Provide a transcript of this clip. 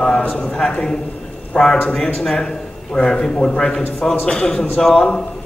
sort of hacking prior to the internet, where people would break into phone systems and so on.